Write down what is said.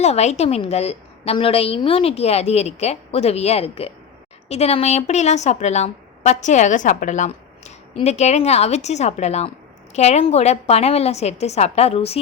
வைட்டமின்கள் நம்மளோட இம்யூனிட்டியை அதிகரிக்க உதவியாக இருக்குது. இதை நம்ம எப்படிலாம் சாப்பிடலாம்? பச்சையாக சாப்பிடலாம். இந்த கிழங்கை அவிச்சு சாப்பிடலாம். கிழங்கோட பனவெல்லம் சேர்த்து சாப்பிட்டா ருசி.